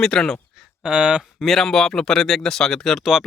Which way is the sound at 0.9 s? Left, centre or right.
Centre.